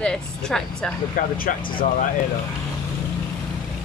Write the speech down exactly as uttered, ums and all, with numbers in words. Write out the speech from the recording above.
This tractor. Look how the tractors are right here, look.